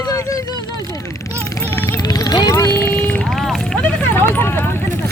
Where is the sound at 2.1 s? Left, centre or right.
Left.